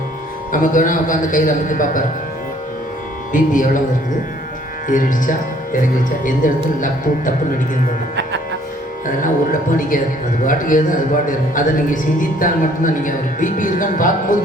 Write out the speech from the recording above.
நமக்கு வேணால் உட்காந்து கையில் அமைத்து பார்ப்பார், பிபி எவ்வளோ இருக்குது, ஏறிடுச்சா இறங்கிடுச்சா, எந்த இடத்துல லப்பு டப்புன்னு அடிக்குதுன்னு. அதெல்லாம் ஒரு டப்பும் அடிக்காது, அது பாட்டுக்கு ஏறுது, அது பாட்டு ஏறும். அதை நீங்கள் சிந்தித்தால் மட்டும்தான் நீங்கள் அவர் பிபி இருக்கான்னு பார்க்கும்போது.